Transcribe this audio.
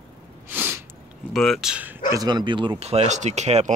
But it's going to be a little plastic cap